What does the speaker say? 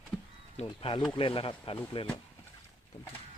นู่นพาลูกเล่นแล้วครับ พาลูกเล่นแล้ว